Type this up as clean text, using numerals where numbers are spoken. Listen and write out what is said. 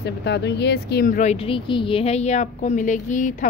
से बता दूं, ये इसकी एम्ब्रॉयडरी की ये है, ये आपको मिलेगी।